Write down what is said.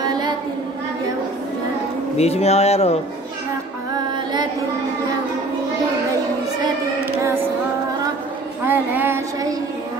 बीच में आओ यार। वक़ालत اليهود ليست النصارى على شيء।